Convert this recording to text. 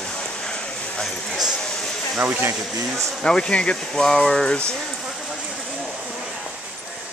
I hate this. Now we can't get these. Now we can't get the flowers.